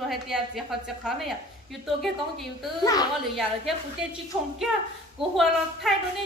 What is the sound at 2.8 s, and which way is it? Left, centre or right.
Speech, centre.